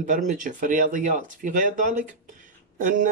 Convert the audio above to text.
البرمجة، في الرياضيات، في غير ذلك، أن.